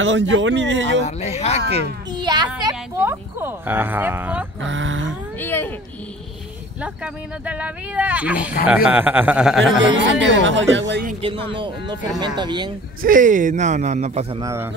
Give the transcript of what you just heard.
A don Johnny, dije yo. A darle jaque. Y hace poco. Ajá. Hace poco. Y yo dije, los caminos de la vida. Y los cambios. Pero que dicen que debajo de agua dicen que no fermenta bien. Sí, no pasa nada.